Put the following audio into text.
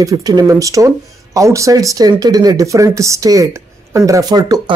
15 mm stone, outside stented in a different state and referred to